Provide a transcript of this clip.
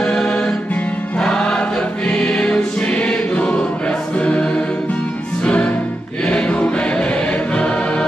Tată, Fiu și Duh Preasfânt, Sfânt e numele Tău.